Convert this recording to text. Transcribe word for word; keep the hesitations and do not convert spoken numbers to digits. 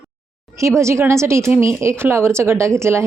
ही भजी करण्यासाठी इथे मी एक फ्लावरचा गड्डा घेतलेला आहे.